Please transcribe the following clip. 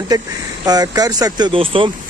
Contact कर सकते हो दोस्तों।